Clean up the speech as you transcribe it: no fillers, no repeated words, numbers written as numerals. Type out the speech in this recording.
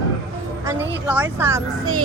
อันนี้อีก130